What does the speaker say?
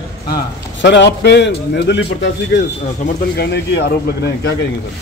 हाँ सर, आप पे निर्दलीय प्रत्याशी के समर्थन करने की आरोप लग रहे हैं, क्या कहेंगे सर?